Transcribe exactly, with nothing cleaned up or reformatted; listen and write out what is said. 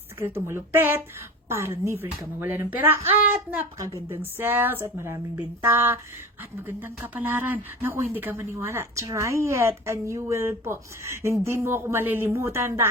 Sekreto malupet para never ka mawala ng pera at napakagandang sales at maraming benta at magandang kapalaran. Naku, hindi ka maniwala. Try it and you will po. Hindi mo ako malilimutan.